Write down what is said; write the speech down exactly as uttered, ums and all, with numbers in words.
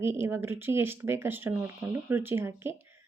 ಇವಾಗ ರುಚಿಗೆ ಎಷ್ಟು ಬೇಕಷ್ಟು ನೋಡಿಕೊಂಡು ರುಚಿ ಹಾಕಿ.